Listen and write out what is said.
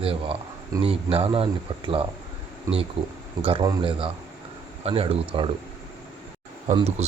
దేవా, నీ జ్ఞానాన్ని పట్ల నీకు గర్వం లేదా అని అడుగుతాడు. అందుకు.